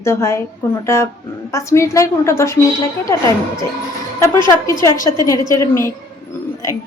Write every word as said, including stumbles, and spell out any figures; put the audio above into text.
হয়, কোনোটা পাঁচ মিনিট লাগে, কোনোটা দশ মিনিট লাগে, এটা টাইম অনুযায়ী। তারপর সব কিছু একসাথে নেড়ে চেড়ে মেখ।